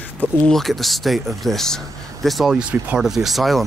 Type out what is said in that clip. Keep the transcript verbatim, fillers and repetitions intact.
But look at the state of this. This all used to be part of the asylum.